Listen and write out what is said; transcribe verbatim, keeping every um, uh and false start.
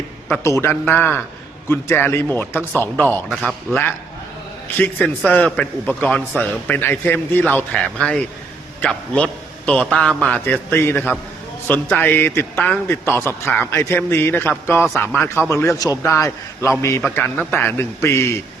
ประตูด้านหน้า กุญแจรีโมททั้ง สอง ดอกนะครับ และ kick sensor เป็นอุปกรณ์เสริมเป็น item ที่เราแถมให้กับรถ Toyota Majesty นะครับ สนใจติดตั้งติดต่อสอบถาม item นี้นะครับ ก็สามารถเข้ามาเลือกชมได้ เรามีประกันตั้งแต่ หนึ่ง ปี